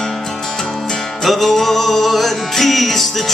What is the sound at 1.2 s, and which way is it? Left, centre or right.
Music, centre.